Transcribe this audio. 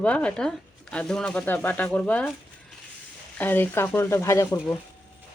এটা, আর ধনে পাতা বাটা করবা, আর এই কাঁকরোলটা ভাজা করব।